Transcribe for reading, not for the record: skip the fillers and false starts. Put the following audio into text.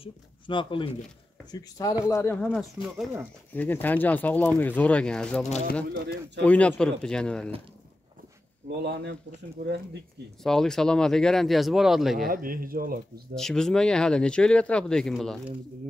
Shunaqa qilingan. Chunki sariqlari ham hammasi shunaqada. Lekin tanjon sog'lomligi zo'r ekan, aziz obunachilar. O'ynab turibdi jonivorlar. Quloqlarni ham turishini ko'ryapsiz, dikki. Sog'lik salomatlik garantiyasi bor odlarga. Ha, behijolat bizda. Tishi buzmagan hali. Necha oylik atrofida ekan bular? Endi.